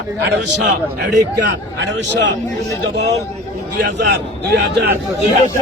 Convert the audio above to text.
1800 এডিকা 1800 19 double 2000 2000 2000।